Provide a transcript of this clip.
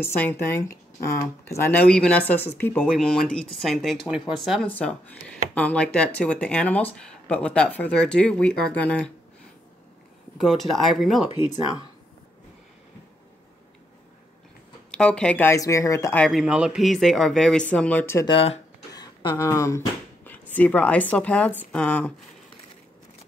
The same thing, because I know even us as people, we want to eat the same thing 24/7. So like that too with the animals. But without further ado, we are gonna go to the ivory millipedes now. Okay, guys, we are here at the ivory millipedes. They are very similar to the zebra isopods.